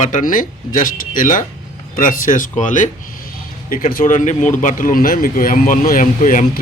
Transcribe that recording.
బటన్ని జస్ట్ ఇలా ప్రెస్ చేసుకోవాలి. ఇక్కడ చూడండి, మూడు బటన్లు ఉన్నాయి మీకు, M1, M2, M3.